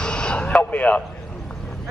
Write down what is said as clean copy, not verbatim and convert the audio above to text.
Help me out.